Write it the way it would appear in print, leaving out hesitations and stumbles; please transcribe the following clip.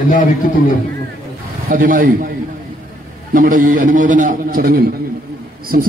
എല്ലാ വ്യക്തിത്വങ്ങളും ആദ്യമായി നമ്മുടെ ഈ അനുമോദന ചടങ്ങിൽ.